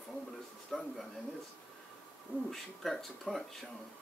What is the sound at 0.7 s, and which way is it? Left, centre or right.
Speech, centre.